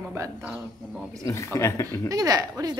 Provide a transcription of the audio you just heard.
Sama bantal, ngomong apa sih, muka bantal. Look at that. What is